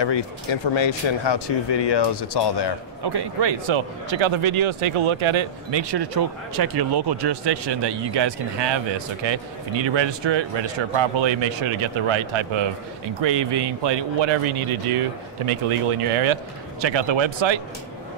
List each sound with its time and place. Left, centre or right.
0.0 s speech: left
3.0 s speech: right